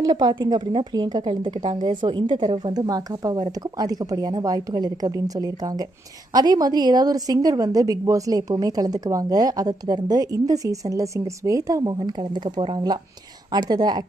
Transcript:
பார்த்தீங்க அப்படின்னா பிரியங்கா கலந்துக்கிட்டாங்க. ஸோ இந்த தடவை வந்து மாகாப்பா வரதுக்கும் அதிகப்படியான வாய்ப்புகள் இருக்குது அப்படின்னு சொல்லியிருக்காங்க. அதே மாதிரி ஏதாவது ஒரு சிங்கர் வந்து பிக் பாஸ்ல எப்போவுமே கலந்துக்குவாங்க. அதை தொடர்ந்து இந்த சீசனில் சிங்கர் ஸ்வேதா மோகன் கலந்துக்க போகிறாங்களாம். அடுத்ததாக.